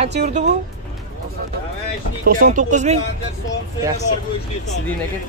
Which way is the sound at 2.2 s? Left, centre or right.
Centre.